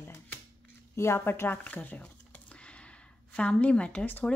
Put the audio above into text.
है, ये आप अट्रैक्ट कर रहे हो। फैमिली मैटर्स थोड़े।